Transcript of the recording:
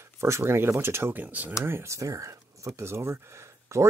First, we're going to get a bunch of tokens. All right, that's fair. Flip this over. Glory.